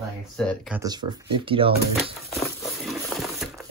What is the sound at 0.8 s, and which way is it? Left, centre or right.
Speech, centre.